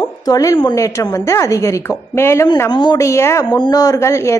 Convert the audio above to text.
தொழில் முன்னேற்றம் வந்து அதிகரிக்கும். மேலும் நம்முடைய முன்னோர்கள்